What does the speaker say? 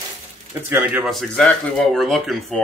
It's going to give us exactly what we're looking for.